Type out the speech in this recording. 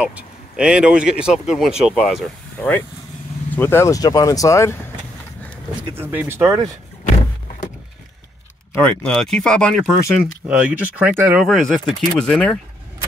And always get yourself a good windshield visor. All right, so with that, let's jump on inside. Let's get this baby started. All right, key fob on your person. You just crank that over as if the key was in there.